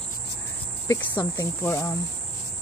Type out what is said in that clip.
Pick something for.